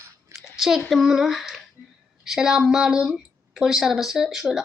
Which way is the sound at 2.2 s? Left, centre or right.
Centre.